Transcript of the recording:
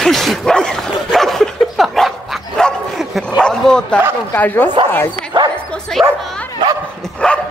Pode voltar que o cachorro sai. Sai com o pescoço aí fora.